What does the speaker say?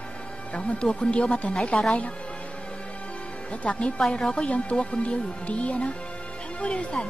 เรามันตัวคนเดียวมาแต่ไหนแต่ไรแล้ว และจากนี้ไปเราก็ยังตัวคนเดียวอยู่ดีอะนะ ท่านผู้โดยสาร